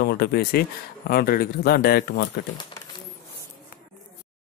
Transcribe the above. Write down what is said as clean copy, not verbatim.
கஸ்டமர்கிட்ட பேசி ஆர்டர் எடுக்கிறது தான் டைரக்ட் மார்க்கெட்டிங்.